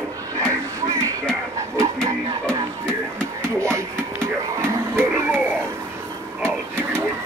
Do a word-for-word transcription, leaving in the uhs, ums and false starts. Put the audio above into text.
I'm pretty fast for being undead, so I suggest you run along. I'll give you a